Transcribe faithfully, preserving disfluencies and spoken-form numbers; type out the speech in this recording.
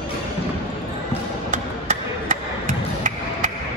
(no speech)